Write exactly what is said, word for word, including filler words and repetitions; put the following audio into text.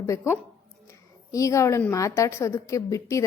ಬೇಕು. ಈಗ ಅವಳನ್ನು ಮಾತಾಡ್ಸೋದಕ್ಕೆ ಬಿಟ್ಟಿದ್ದಾರೆ.